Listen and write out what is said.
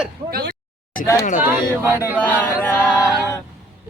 Chicken.